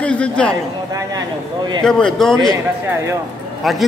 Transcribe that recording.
¿Qué se llama? ¿Cómo está, ñaño? ¿Todo bien? ¿Qué fue? ¿Todo bien? Gracias a Dios. Aquí.